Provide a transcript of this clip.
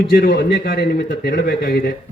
ಪೂಜ್ಯರು ಅನ್ಯ ಕಾರ್ಯ ನಿಮಿತ್ತ ತೆರಳಬೇಕಾಗಿದೆ.